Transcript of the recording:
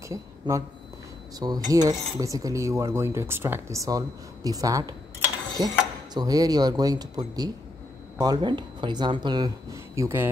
Okay, not so here basically you are going to extract the salt, the fat. Okay, so here you are going to put the solvent. For example, you